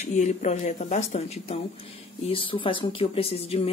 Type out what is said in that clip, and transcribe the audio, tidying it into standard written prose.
E ele projeta bastante, então isso faz com que eu precise de